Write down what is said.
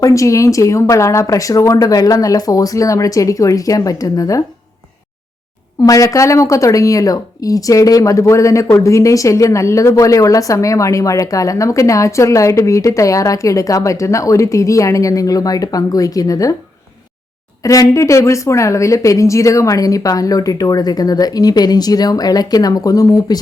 Open ചെയ്യുകയും ചെയ്യുമ്പോഴാണ് ആ പ്രഷർ കൊണ്ട് വെള്ളം നല്ല ഫോഴ്സിൽ നമ്മുടെ ചെടിക്ക് ഒഴിക്കാൻ പറ്റുന്നത്. മഴക്കാലമൊക്കെ തുടങ്ങിയല്ലോ. ഈച്ചയുടെയും അതുപോലെ തന്നെ കൊതുകിൻ്റെയും ശല്യം നല്ലതുപോലെയുള്ള സമയമാണ് ഈ മഴക്കാലം. നമുക്ക് നാച്ചുറലായിട്ട് വീട്ടിൽ തയ്യാറാക്കി എടുക്കാൻ പറ്റുന്ന ഒരു തിരിയാണ് ഞാൻ നിങ്ങളുമായിട്ട് പങ്കുവയ്ക്കുന്നത്. 2 ടേബിൾ സ്പൂൺ അളവിൽ പെരിഞ്ജീരകമാണ് ഞാൻ ഈ പാനിലോട്ട് ഇട്ട് കൊടുത്തിരിക്കുന്നത്. ഇനി പെരിഞ്ജീരകം ഇളക്കി നമുക്കൊന്ന് മൂപ്പിച്ച്.